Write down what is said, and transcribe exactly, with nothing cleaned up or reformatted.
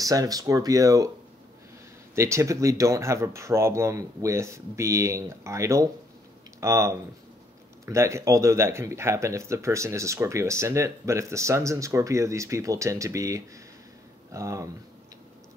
Sign of Scorpio, they typically don't have a problem with being idle. Um, that although that can be, happen if the person is a Scorpio ascendant, but if the sun's in Scorpio, these people tend to be um,